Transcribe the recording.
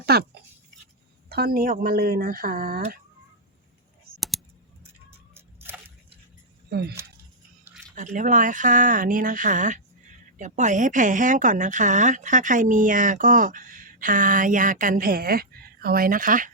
ตัด ท่อนนี้ออกมาเลยนะคะ ตัดเรียบร้อยค่ะนี่นะคะ เดี๋ยวปล่อยให้แผลแห้งก่อนนะคะ ถ้าใครมียาก็ ทายากันแผลเอาไว้นะคะ